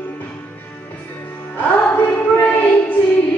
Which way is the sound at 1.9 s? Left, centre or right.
Centre.